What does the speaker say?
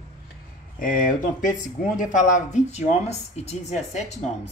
O Dom Pedro II ele falava 20 idiomas e tinha 17 nomes.